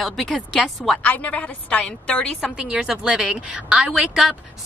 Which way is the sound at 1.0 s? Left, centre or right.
Centre.